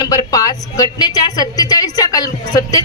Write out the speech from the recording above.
Number 5, घटनेच्या 47च्या.